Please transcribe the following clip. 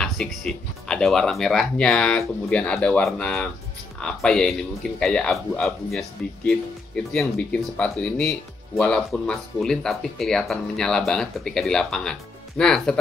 Asik sih. Ada warna merahnya, kemudian ada warna apa ya ini, mungkin kayak abu-abunya sedikit. Itu yang bikin sepatu ini walaupun maskulin tapi kelihatan menyala banget ketika di lapangan. Nah, setelah